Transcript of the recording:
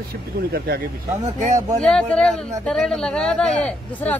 Shift क्यों नहीं करते आगे पीछे? ये करेड लगाया था ये दूसरा।